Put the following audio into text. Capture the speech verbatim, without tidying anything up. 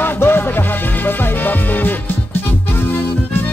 Dois agarradinho vai sair vapor.